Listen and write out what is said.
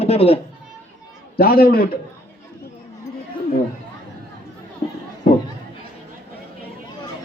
போடுங்க. ஜாதகம் ஓட்டு. போ.